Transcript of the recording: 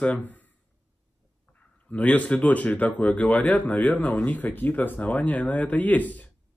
Но если дочери такое говорят, наверное, у них какие-то основания на это есть.